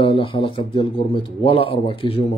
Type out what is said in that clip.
على حلقات ديال ال gourmette ولا أروع كيجيو.